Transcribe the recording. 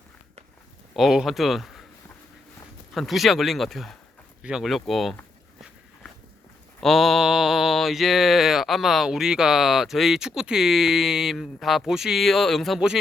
어우, 하여튼 한 2시간 걸린 것 같아요. 2시간 걸렸고, 이제 아마 우리가 저희 축구팀 다 영상 보시.